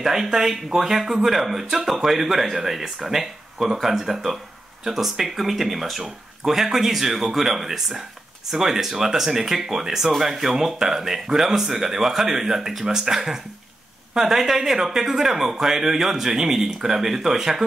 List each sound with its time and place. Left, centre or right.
0.0 s speech: centre